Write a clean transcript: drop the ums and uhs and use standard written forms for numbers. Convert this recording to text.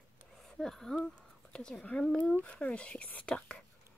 So, does her arm move or is she stuck?